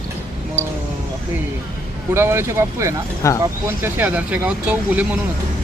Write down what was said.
मग आपले कुडावाळीचे बापू आहे ना, बापूंच्या शेजारच्या गावात चौगुले म्हणून होते.